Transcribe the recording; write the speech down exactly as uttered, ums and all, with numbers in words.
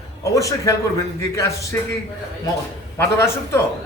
অবশ্যই খেয়াল করবেন যে সে কি মাদকাসক্ত।